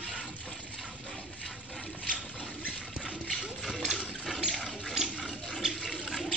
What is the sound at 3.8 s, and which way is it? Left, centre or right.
Water, centre.